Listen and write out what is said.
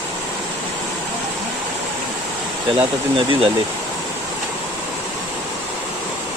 त्याला आता ती नदी झाली.